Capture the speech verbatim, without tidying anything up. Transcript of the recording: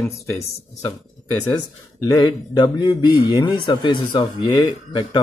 Face faces. Let W be any subfaces of A vector.